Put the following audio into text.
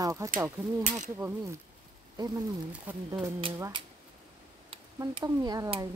เขาเจ้าคือมี เฮาคือบ่มี เอ๊ะ มันเหมือนคนเดินเลยวะ มันต้องมีอะไร